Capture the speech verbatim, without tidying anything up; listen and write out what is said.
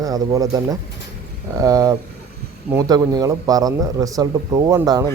അതുപോലെ തന്നെ മൂത്ത കുഞ്ഞുങ്ങൾ പറന്ന് റിസൾട്ട് പ്രൂവണ്ടാണ്.